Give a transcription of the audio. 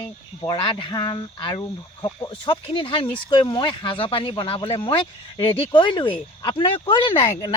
বৰা ধান আৰু চবখিনি ধান মিক্স কৰি মই সাজৰ পানী বনাবলৈ মই ৰেডি কৰিলোৱেই। আপোনালোকে কৰিলে নাই?